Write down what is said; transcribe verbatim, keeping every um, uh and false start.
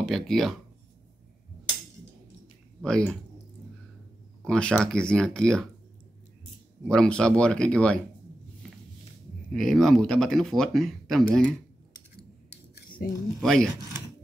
Aqui, ó. Aí, com a charquezinha aqui, ó. Bora almoçar, bora. Quem que vai? Ei, meu amor, tá batendo forte, né? Também, né? Sim. Olha.